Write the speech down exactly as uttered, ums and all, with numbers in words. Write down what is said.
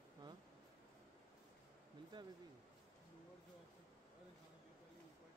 हाँ, मिलता है अभी भी। लोअर जो। अरे हाँ, जो पहले ऊपर।